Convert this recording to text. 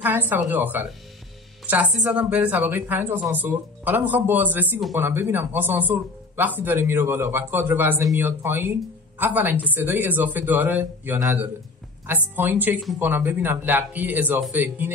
5 طبقه آخره. شستی زدم بره طبقه 5 آسانسور. حالا می‌خوام بازرسی بکنم ببینم آسانسور وقتی داره می‌ره بالا و کادر وزنه میاد پایین، اولا که صدای اضافه داره یا نداره. از پایین چک می‌کنم ببینم لقی اضافه حین.